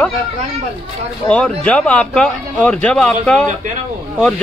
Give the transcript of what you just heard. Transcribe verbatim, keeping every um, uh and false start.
और जब आपका और जब आपका और।